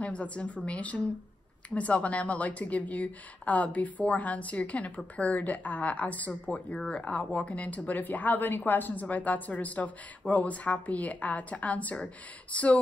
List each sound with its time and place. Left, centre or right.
0.0 s speech: left